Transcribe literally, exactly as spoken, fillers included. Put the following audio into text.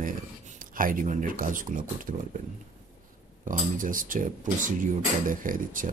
High ডিমান্ডের কাজগুলো করতে পারবেন। তো আমি জাস্ট প্রসিডিওরটা দেখাই দিচ্ছি।